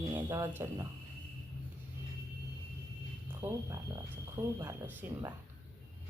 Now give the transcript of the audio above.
নিয়ে যাওয়ার জন্য। খুব ভালো আছে, খুব ভালো সিম্বা।